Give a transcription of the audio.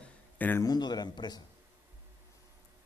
En el mundo de la empresa.